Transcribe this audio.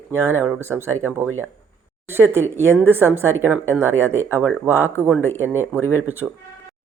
ഞാൻ അവളോട് സംസാരിക്കാൻ പോവില്ല. വിഷയത്തിൽ എന്ത് സംസാരിക്കണം എന്നറിയാതെ അവൾ വാക്കുകൊണ്ട് എന്നെ മുറിവേൽപ്പിച്ചു.